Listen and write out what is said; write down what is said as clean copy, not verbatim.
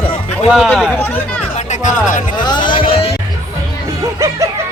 ও ভাই।